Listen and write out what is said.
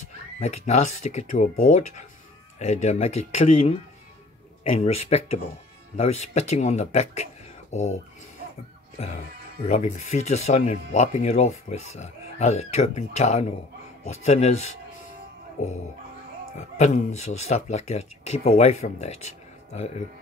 Make it nice, stick it to a board, and make it clean and respectable. No spitting on the back or rubbing fetus on and wiping it off with either turpentine or thinners or pins or stuff like that. Keep away from that.